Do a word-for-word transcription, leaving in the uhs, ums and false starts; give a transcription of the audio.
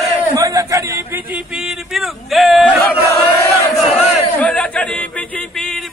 স্বৈরাচারী বিজেপির বিরুদ্ধে, স্বৈরাচারী বিজেপির।